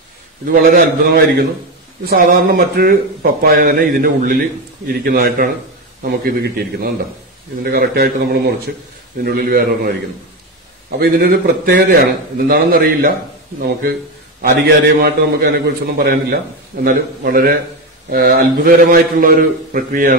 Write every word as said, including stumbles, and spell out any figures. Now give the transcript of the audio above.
ഇത് വളരെ അത്ഭുതമായിരിക്കുന്നു. ഇത് സാധാരണ മറ്റൊരു പപ്പായ തന്നെ ഇതിന്റെ ഉള്ളിൽ ഇരിക്കുന്നതായിട്ടാണ് നമുക്കിത് കിട്ടിയിരിക്കുന്നത്. കണ്ടോ, ഇതിന്റെ കറക്റ്റായിട്ട് നമ്മൾ മുറിച്ച് ഇതിന്റെ ഉള്ളിൽ വേറെ ഒരെണ്ണമായിരിക്കുന്നു. അപ്പൊ ഇതിന്റെ ഒരു പ്രത്യേകതയാണ്, ഇതെന്താണെന്നറിയില്ല, നമുക്ക് ആധികാരികമായിട്ട് നമുക്ക് അതിനെക്കുറിച്ചൊന്നും പറയാനില്ല. എന്നാലും വളരെ അത്ഭുതകരമായിട്ടുള്ള ഒരു പ്രക്രിയയാണ്.